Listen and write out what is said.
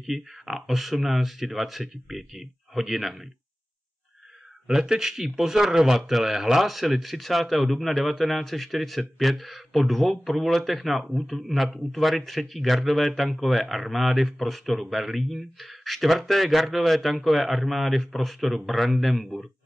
A 18:25 hodinami. Letečtí pozorovatelé hlásili 30. dubna 1945 po dvou průletech nad útvary 3. gardové tankové armády v prostoru Berlín, 4. gardové tankové armády v prostoru Brandenburg.